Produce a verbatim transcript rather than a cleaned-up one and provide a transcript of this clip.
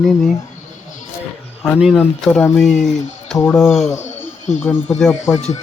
आणि नंतर आम्ही थोडं गणपती बाप्पाची.